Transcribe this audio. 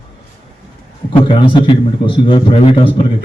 ఒక్క cancer treatment కోసం ఇదివరకు ప్రైవేట్ హాస్పిటల్కి.